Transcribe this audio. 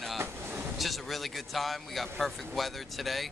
Just a really good time. We got perfect weather today.